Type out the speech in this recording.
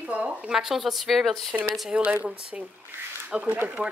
Ik maak soms wat sfeerbeeldjes, vinden mensen heel leuk om te zien. Ook hoe ik het bord.